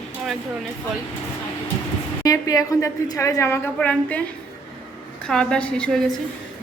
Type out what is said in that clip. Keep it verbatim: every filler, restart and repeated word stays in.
অনেক ধরনের ফল। প্রিয়া এখন যাচ্ছি ছাদে জামা কাপড় আনতে। খাওয়া দাওয়া শেষ হয়ে গেছে।